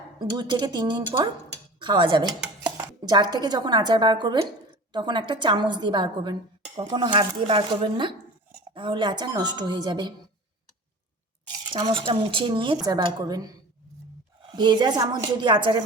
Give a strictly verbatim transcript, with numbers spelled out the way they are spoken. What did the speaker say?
দুই থেকে তিন দিন পর খাওয়া যাবে। জার থেকে যখন আচার বার করবেন তখন একটা চামচ দিয়ে বার করবেন, কখনো হাত দিয়ে বার করবেন না, তাহলে আচার নষ্ট হয়ে যাবে। চামচটা মুছে নিয়ে আচার বার করবেন। ভেজা চামচ যদি আচারে।